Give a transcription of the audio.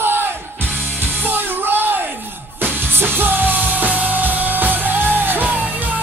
For your right to party.